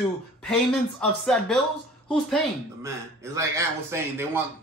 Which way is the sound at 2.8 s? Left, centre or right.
Centre.